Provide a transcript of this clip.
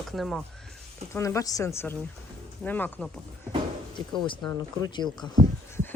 Нема. Тут вони, бач, сенсорні. Нема кнопок. Тільки ось, мабуть, крутілка.